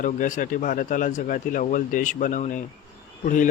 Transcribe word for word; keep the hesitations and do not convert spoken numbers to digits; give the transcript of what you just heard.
आरोग्यासाठी भारताला जगातील अव्वल देश बनवणे. पुढील.